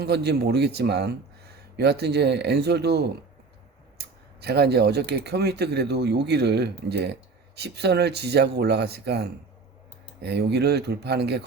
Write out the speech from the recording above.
건지 모르겠지만 여하튼 이제 엔솔도 제가 이제 어저께 커뮤니티 그래도 여기를 이제 10선을 지지하고 올라갔으니까 여기를 돌파하는 게.